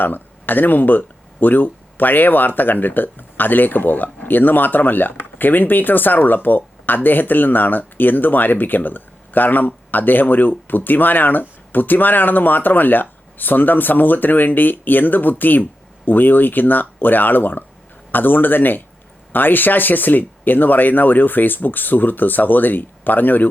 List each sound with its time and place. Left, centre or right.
0.0 s speech: left